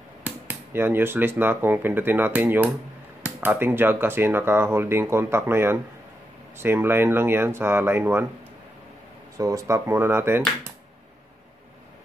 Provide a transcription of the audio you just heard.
Yan, useless na kung pindutin natin yung ating jug kasi naka-holding contact na yan. Same line lang yan sa line 1. So stop muna natin.